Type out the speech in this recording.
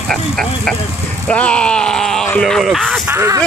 Ah, no,